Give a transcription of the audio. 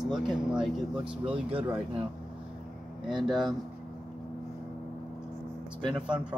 Looking like it looks really good right now. And it's been a fun process.